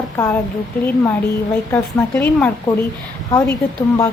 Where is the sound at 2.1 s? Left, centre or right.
Centre.